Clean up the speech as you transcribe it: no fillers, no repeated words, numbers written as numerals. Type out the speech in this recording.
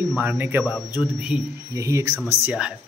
मारने के बावजूद भी यही एक समस्या है।